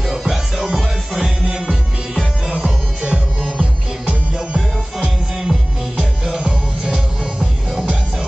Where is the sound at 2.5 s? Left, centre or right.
Right.